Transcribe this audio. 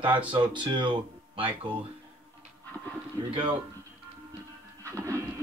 Thought so too, Michael. Here we go.